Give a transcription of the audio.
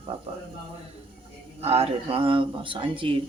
பாப்பா. 6 மாதம் 5.